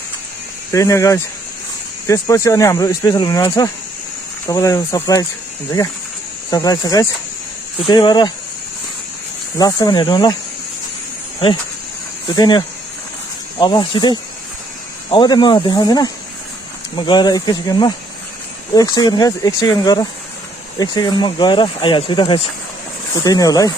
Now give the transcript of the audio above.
त्यही नै गाइस। त्यसपछि अनि हाम्रो स्पेसल हुनेवाला छ, तपाईँलाई सरप्राइज हुन्छ क्या, सरप्राइज छ गाइस। त्यो त्यही भएर लास्टसम्म हेर्नु होला है। त्यो त्यही नै हो। अब सिधै अब चाहिँ म देखाउँदिनँ, म गएर एकै सेकेन्डमा, एक सेकेन्ड गाइस, एक सेकेन्ड गएर, एक सेकेन्डमा गएर आइहाल्छु त गाइस। त्यो त्यही नै होला है।